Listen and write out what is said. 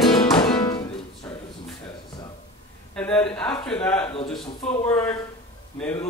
And then you start doing some fancy stuff. And then after that, they'll do some footwork. Maybe they'll